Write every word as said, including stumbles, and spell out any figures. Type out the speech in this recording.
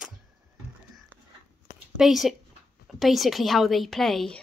Basic, basically how they play.